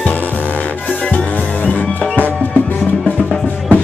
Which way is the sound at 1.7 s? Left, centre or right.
Left.